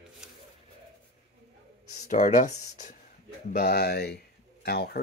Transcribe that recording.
Stardust by Al.